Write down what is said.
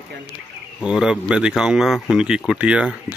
और अब मैं दिखाऊंगा उनकी कुटिया।